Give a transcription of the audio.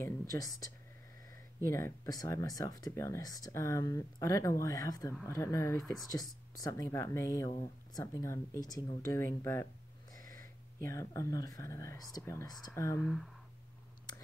And just, you know, beside myself, to be honest. I don't know why I have them. I don't know if it's just something about me or something I'm eating or doing, but yeah, I'm not a fan of those, to be honest.